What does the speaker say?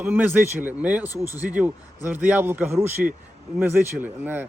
Ми зичили. Ми у сусідів завжди яблука, груші, ми зичили. Не.